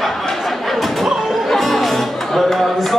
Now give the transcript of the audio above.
But the song.